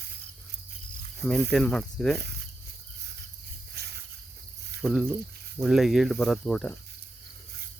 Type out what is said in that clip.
Maintain ಮಾಡಿಸಿದ್ರೆ full ಒಳ್ಳೆ yield ಬರೋ ತೋಟ.